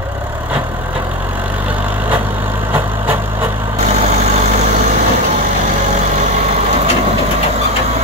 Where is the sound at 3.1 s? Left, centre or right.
Centre.